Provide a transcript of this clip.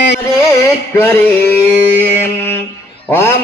ఈశ్వరీం. ఓం.